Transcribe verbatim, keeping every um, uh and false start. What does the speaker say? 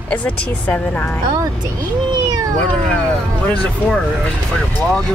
It's a T seven i. Oh, damn. What, uh, what is it for? Is it for your blog?